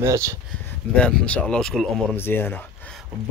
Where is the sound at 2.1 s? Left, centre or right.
Left.